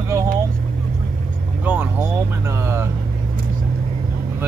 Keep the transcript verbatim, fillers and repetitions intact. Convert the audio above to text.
Go home. I'm going home and uh, I'm gonna